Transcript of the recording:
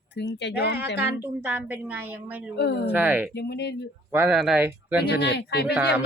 ถึงจะย้อม และอาการ แต่มัน ตุมตามเป็นไงยังไม่รู้ เออ ใช่ ยังไม่ได้ ว่าอะไรเพื่อนสนิท เป็นยังไงใคร ตูมตาม ไปเยี่ยม